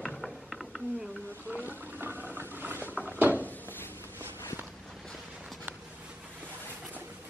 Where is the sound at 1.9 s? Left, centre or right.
Right.